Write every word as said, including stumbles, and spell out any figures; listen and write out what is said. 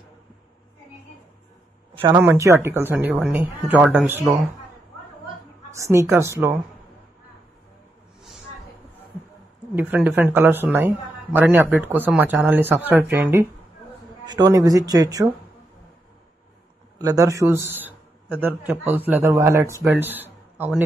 చాలా మంచి ఆర్టికల్స్ అండి ఇవన్నీ. జార్డన్స్లో, స్నీకర్స్లో different different colours ఉన్నాయి. మరిన్ని అప్డేట్ కోసం మా ఛానల్ని సబ్స్క్రైబ్ చేయండి. స్టోర్ని విజిట్ చేయొచ్చు. Leather shoes, leather chappals, leather wallets, belts అవన్నీ.